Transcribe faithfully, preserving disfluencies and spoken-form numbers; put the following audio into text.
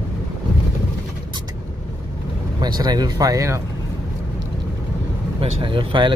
ไม่สถานีรถไฟเนาะ ไม่สถานีรถไฟ.